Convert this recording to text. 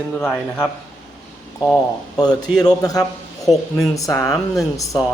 ไรนะครับ ก็เปิดที่ลบนะครับ 613 12